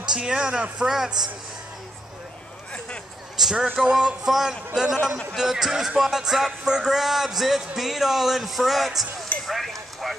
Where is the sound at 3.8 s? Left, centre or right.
Centre.